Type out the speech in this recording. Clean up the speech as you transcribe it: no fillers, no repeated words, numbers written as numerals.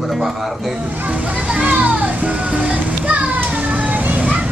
Pada Pak Harto itu.